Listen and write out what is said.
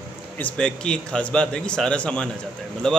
इस बैग की एक ख़ास बात है कि सारा सामान आ जाता है, मतलब।